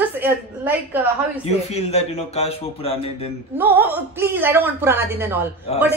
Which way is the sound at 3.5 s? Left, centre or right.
Centre.